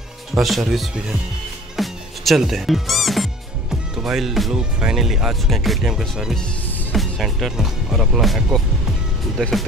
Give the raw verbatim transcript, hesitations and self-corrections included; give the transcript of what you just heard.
First service भी है, तो चलते हैं। तो भाई लोग फाइनली आ चुके हैं के टी एम के सर्विस सेंटर में और अपना एको देख सकते।